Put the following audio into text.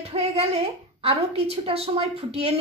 হয়ে গেলে আরও কিছুটা সময় ফুটিয়ে।